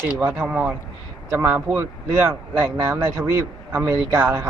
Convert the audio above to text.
ศิริวัฒน์ทองมอนจะมาพูดเรื่องแหล่งน้ำในทวีปอเมริกานะครั